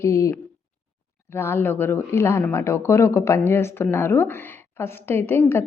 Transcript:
రాళ్ళు ఒకరు, ఇలా అనమాట. ఒకరు ఒక పని చేస్తున్నారు. ఫస్ట్ అయితే ఇంకా.